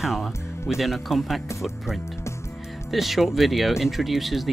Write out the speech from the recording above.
Power within a compact footprint. This short video introduces the